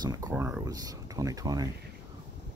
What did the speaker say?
In the corner, it was 2020.